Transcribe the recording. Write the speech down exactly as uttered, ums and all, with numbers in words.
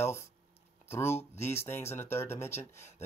Through these things in the third dimension.